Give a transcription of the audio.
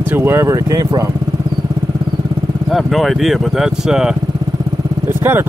To wherever it came from. I have no idea, but that's it's kind of